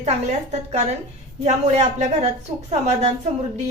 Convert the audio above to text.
चांगले असतात, कारण ह्यामुळे आपल्या घरात सुख, समाधान, समृद्धी.